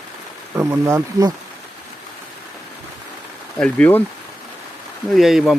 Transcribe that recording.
Ремонтантну. Альбіон. Ну, я її вам.